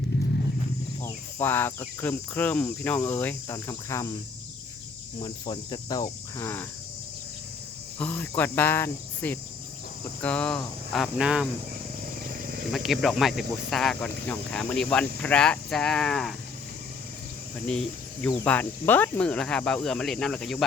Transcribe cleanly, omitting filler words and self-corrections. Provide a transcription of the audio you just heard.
ท้องฟ้าก็ครึ้มๆ พี่น้องเอ๋ย ตอนค่ำๆ เหมือนฝนจะตกค่ะ โอ้ย กวาดบ้านเสร็จ แล้วก็อาบน้ำ มาเก็บดอกไม้ไปบูชาก่อนพี่น้องค่ะ มื้อนี้วันพระจ้า วันนี้อยู่บ้านเบิดมื้อแล้วค่ะ บ่าวเอื้อมาเล่นน้ำแล้วก็อยู่บ้